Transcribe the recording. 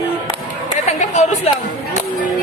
Kahit hanggang chorus lang.